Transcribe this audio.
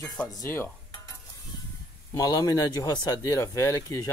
De fazer, ó, uma lâmina de roçadeira velha que já